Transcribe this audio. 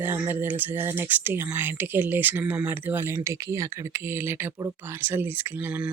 అందరు తెలుసు కదా. నెక్స్ట్ ఇక మా ఇంటికి వెళ్ళేసినాం, మా మరిది వాళ్ళ ఇంటికి. అక్కడికి వెళ్ళేటప్పుడు పార్సల్ తీసుకెళ్ళినాం.